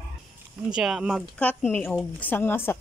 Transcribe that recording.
Diya mag-cut mi og sanga sa.